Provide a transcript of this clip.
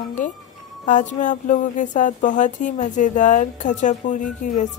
होंगे। आज मैं आप लोगों के साथ बहुत ही मज़ेदार खचापुरी की रेसिपी।